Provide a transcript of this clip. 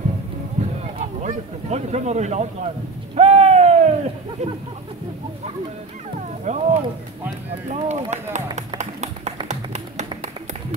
Heute können wir ruhig laut sein. Hey! Ja, Applaus!